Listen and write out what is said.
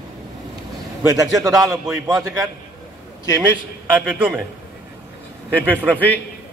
Μεταξύ των άλλων που ειπώθηκαν, και εμείς απαιτούμε επιστροφή.